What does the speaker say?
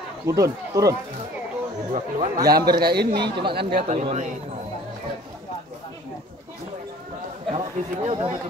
Mudun, turun. 2 kiloan lah. Ya hampir kayak ini, cuma kan dia turun. Kalau fisiknya udah.